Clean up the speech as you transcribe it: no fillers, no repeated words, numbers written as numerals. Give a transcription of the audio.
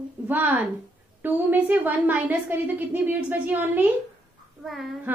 1। 2 में से 1 माइनस करी तो कितनी बीड्स बची ओनली? 1।